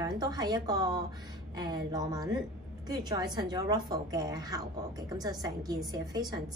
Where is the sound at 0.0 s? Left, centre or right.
Centre.